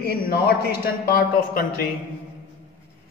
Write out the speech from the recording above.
In northeastern part of country.